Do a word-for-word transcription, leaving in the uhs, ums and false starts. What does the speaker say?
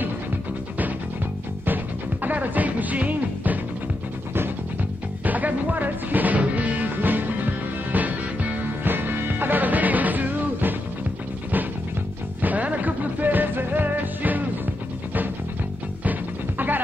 I got a tape machine. I got water to keep me clean. I got a video too, and a couple of pairs of shoes. I got a